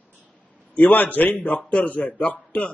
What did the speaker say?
એવા જૈન ડોક્ટર છે, ડોક્ટર.